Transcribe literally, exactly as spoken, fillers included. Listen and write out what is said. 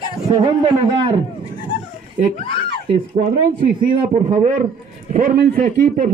Segundo lugar, Escuadrón Suicida, por favor, fórmense aquí, por